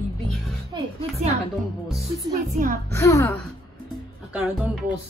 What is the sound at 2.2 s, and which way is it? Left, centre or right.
Speech, right.